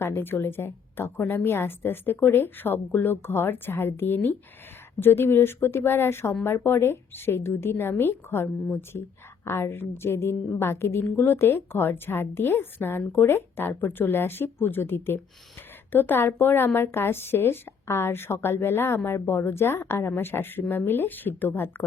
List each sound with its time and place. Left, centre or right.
0.0 s a woman's voice: left